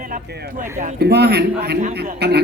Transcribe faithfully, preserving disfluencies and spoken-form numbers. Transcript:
คุณพ่อหันหันกำลัง